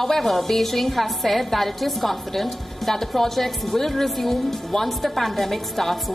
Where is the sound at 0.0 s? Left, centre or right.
Centre.